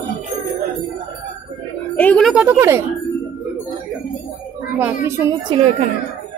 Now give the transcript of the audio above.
এইগুলো কত করে? বাহ, কি সুন্দর ছিল এখানে।